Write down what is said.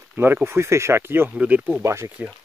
Na hora que eu fui fechar aqui, ó, meu dedo por baixo aqui, ó.